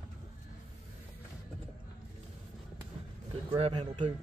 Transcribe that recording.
Good grab handle too.